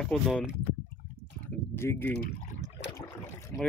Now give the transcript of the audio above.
Ako doon, jigging.